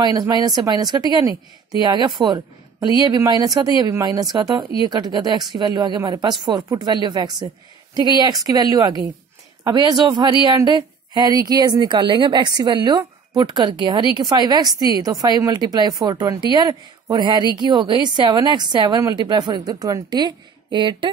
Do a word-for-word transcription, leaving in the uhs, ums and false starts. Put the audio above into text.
Minus minus से minus cut गया नहीं, तो ये आ गया फोर, मतलब ये भी माइनस का था, ये भी माइनस का था, ये कट गया, तो एक्स की वैल्यू आ गई हमारे पास four, put value of x, ठीक है, ये एक्स की वैल्यू आ गई। अब age of Hari and Harry की एज निकालेंगे, अब एक्स की वैल्यू पुट करके, हरी की फाइव एक्स थी तो five multiply four twenty year, और हैरी की हो गई seven x, seven multiply four तो ट्वेंटी एट।